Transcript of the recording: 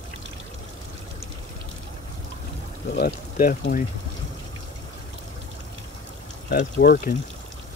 So that's definitely, that's working.